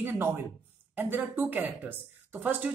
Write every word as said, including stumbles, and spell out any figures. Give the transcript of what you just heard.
A novel and there are two characters. तो first you.